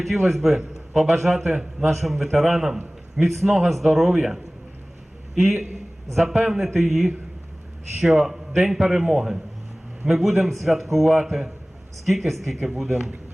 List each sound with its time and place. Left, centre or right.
0.0 s a man's voice: centre
2.3 s a man's voice: centre
5.4 s a man's voice: centre